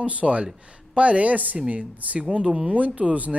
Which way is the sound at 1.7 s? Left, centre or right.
Right.